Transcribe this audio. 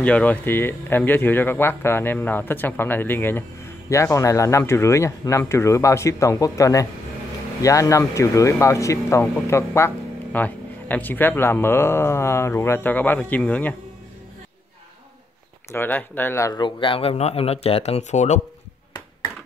Giờ rồi thì em giới thiệu cho các bác, anh em nào thích sản phẩm này thì liên hệ nha. Giá con này là 5,5 triệu nha, 5,5 triệu bao ship toàn quốc cho anh em. Giá 5,5 triệu bao ship toàn quốc cho các bác. Rồi em xin phép là mở ruột ra cho các bác được chiêm ngưỡng nha. Rồi đây, đây là ruột gan của em nó chạy tăng phô đúc.